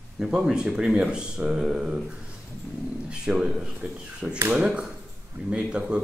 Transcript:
Не помните пример что человек имеет такое